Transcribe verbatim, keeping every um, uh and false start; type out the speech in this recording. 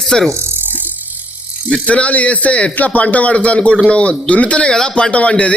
వేస్తారు. విత్తనాలు వేస్తే ఎట్లా పంట పడుతుంది అనుకుంటున్నావు? దున్నితేనే కదా పంట పండేది.